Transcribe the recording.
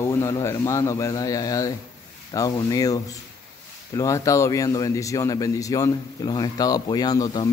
Uno de los hermanos, ¿verdad? De allá de Estados Unidos, que los ha estado viendo, bendiciones, bendiciones, que los han estado apoyando también.